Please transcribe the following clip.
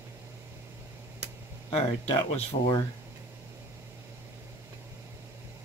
Alright, that was 4.